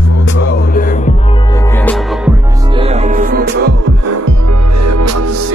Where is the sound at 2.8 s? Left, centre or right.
Centre.